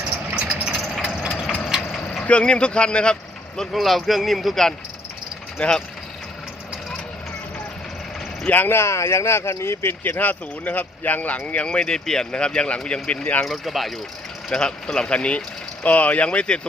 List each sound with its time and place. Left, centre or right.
0.7 s engine: centre
1.7 s vehicle: centre
2.2 s speech: centre
3.7 s a man's voice: centre
5.6 s speech: centre
8.4 s speech: left
8.7 s speech: left
10.0 s speech: left
13.4 s a man's voice: centre
14.5 s speech: centre